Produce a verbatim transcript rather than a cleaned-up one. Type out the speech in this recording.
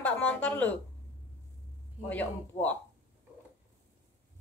Pak motor lho. Kaya empoh.